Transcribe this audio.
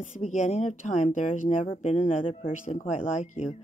Since the beginning of time, there has never been another person quite like you.